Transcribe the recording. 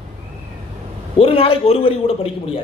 ஒரு நாளைக்கு ஒரு வரி கூட படிக்க முடியாது.